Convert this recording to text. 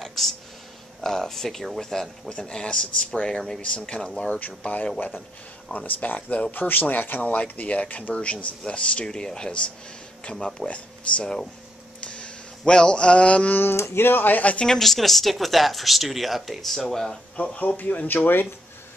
X figure with an acid spray or maybe some kind of larger bioweapon on his back. Though personally, I kind of like the conversions that the studio has come up with. So, well, you know, I think I'm just going to stick with that for studio updates. So, hope you enjoyed.